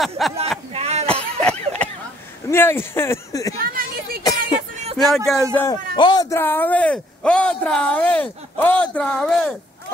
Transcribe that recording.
La cara. Ni alcanzé. Otra vez, otra vez, otra vez.